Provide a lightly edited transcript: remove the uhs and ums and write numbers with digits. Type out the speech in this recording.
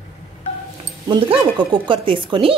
ముందుగా ఒక కుక్కర్ తీసుకొని